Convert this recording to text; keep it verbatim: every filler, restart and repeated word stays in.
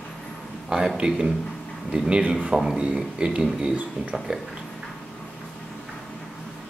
I have taken the needle from the eighteen gauge intracath.